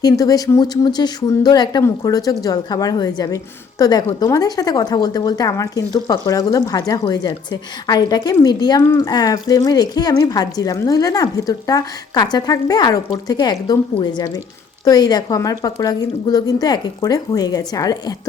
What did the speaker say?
কিন্তু বেশ মুচমুচে সুন্দর একটা মুখরোচক জলখাবার হয়ে যাবে। তো দেখো, তোমাদের সাথে কথা বলতে বলতে আমার কিন্তু পকোড়াগুলো ভাজা হয়ে যাচ্ছে। আর এটাকে মিডিয়াম ফ্লেমে রেখেই আমি ভাজছিলাম, নইলে না ভেতরটা কাঁচা থাকবে আর ওপর থেকে একদম পুড়ে যাবে। তো এই দেখো, আমার পকোড়াগুলো কিন্তু এক এক করে হয়ে গেছে। আর এত